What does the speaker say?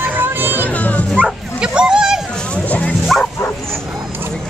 Good boy!